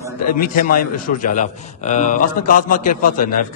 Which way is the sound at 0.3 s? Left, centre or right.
Left.